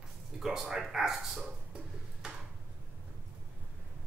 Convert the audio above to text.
Because I asked so.